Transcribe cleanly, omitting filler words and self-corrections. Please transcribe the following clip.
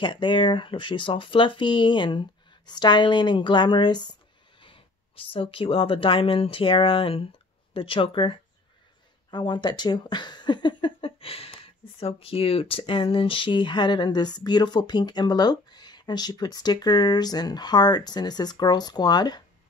Cat there. Look, she's all fluffy and styling and glamorous. So cute with all the diamond tiara and the choker. I want that too. So cute. And then she had it in this beautiful pink envelope, and she put stickers and hearts, and it says Girl Squad.